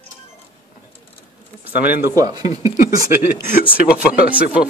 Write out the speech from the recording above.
Sta venendo qua. Se può.